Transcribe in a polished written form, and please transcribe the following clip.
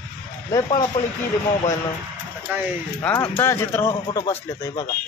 लय पळापळी केली मोबाईल. काय? हा, दाजी तर हो का कुठं बसले तर बघा.